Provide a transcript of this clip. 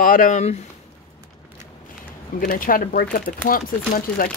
Bottom. I'm going to try to break up the clumps as much as I